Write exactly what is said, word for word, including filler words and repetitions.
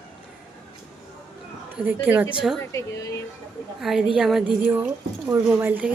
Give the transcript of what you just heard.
তো দেখতে পাচ্ছ, আর এদিকে আমার দিদিও ওর মোবাইল থেকে।